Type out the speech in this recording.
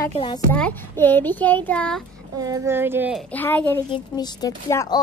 Arkadaşlar bir kere daha böyle her yere gitmiştik. Yani.